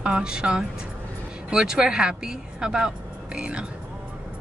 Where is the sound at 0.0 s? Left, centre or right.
Centre.